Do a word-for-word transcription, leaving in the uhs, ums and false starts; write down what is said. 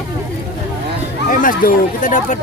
Eh Mas Do, kita dapat.